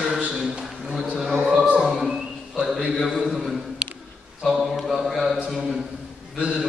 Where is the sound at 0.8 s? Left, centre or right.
Right.